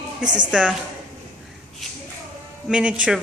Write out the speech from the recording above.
This is the miniature.